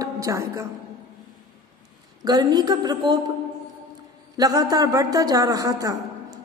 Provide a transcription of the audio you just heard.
जाएगा। गर्मी का प्रकोप लगातार बढ़ता जा रहा था।